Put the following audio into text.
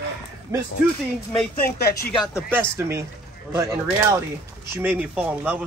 Miss Toothy may think that she got the best of me, but in reality, she made me fall in love with